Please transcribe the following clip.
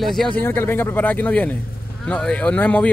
Le decía al señor que le venga a preparar, aquí no viene. No, no es movible.